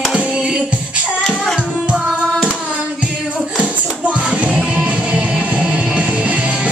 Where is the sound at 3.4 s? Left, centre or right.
Right.